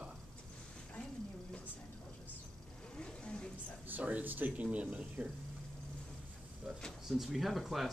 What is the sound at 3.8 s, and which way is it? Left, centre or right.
Speech, right.